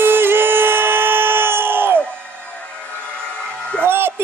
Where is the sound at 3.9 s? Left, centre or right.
Right.